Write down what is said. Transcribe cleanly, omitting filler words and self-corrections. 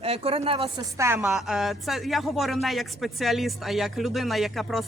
Коренева система, це я говорю не як спеціаліст, а як людина, яка просто.